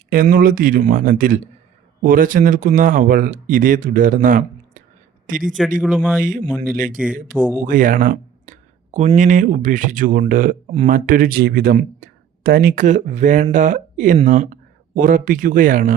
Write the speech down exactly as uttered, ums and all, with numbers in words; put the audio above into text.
എന്നുള്ള തീരുമാനത്തിൽ ഉറച്ചു നിൽക്കുന്ന അവൾ ഇതേ തുടർന്ന് തിരിച്ചടികളുമായി മുന്നിലേക്ക് പോവുകയാണ്. കുഞ്ഞിനെ ഉപേക്ഷിച്ചുകൊണ്ട് മറ്റൊരു ജീവിതം തനിക്ക് വേണ്ട എന്ന് ഉറപ്പിക്കുകയാണ്.